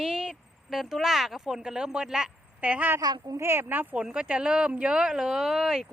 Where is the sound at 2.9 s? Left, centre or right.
Right.